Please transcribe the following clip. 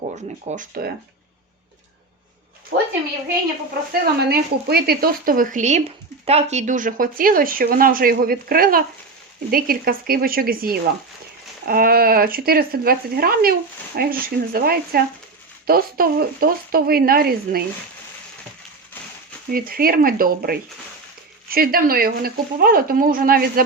Кожний коштує. Потім Євгенія попросила мене купити тостовий хліб. Так їй дуже хотілося, що вона вже його відкрила і декілька скибочок з'їла. 420 грамів, а як же ж він називається? Тостовий нарізний. Від фірми "Добрий". Щось давно я його не купувала, тому вже навіть.